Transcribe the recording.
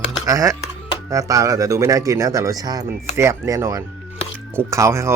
อ่ะฮะ หน้าตาอาจจะดูไม่น่ากินนะ แต่รสชาติมันแซ่บแน่นอน คลุกเคล้าให้เข้า